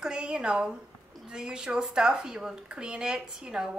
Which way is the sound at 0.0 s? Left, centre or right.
Centre.